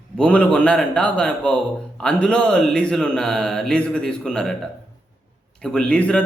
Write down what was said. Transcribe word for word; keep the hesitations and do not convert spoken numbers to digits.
భూములు కొన్నారంట, అందులో లీజులు ఉన్న లీజుకు తీసుకున్నారట. ఇప్పుడు లీజు రద్దు.